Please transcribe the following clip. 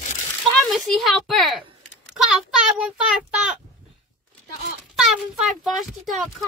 Pharmacy helper. Call 515 515 varsity.com.